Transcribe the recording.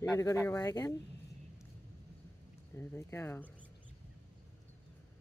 You gonna go to your wagon? There they go.